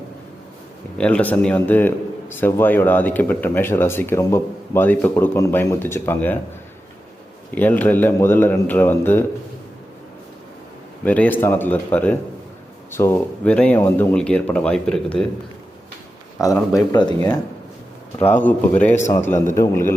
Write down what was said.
ஏழரை சனி வந்து செவ்வாயோட ஆதிக்கம் பெற்ற மேஷ ராசிக்கு ரொம்ப பாதிப்பை கொடுக்கும்னு பயமுறுத்தி வச்சுருப்பாங்க. ஏழரையில் முதல்ல ரெண்டரை வந்து விரயஸ்தானத்தில் இருப்பார். ஸோ விரயம் வந்து உங்களுக்கு ஏற்பட வாய்ப்பு இருக்குது. அதனால் பயப்படாதீங்க. ராகு இப்போ விரயஸ்தானத்தில் இருந்துட்டு உங்களுக்கு.